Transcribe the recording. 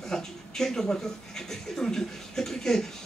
Pagina, 114, perché? È perché.